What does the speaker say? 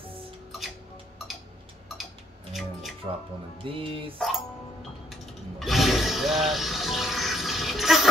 And we'll drop one of these. And we'll do that.